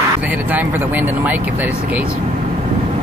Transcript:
Ahead of time for the wind and the mic, if that is the case.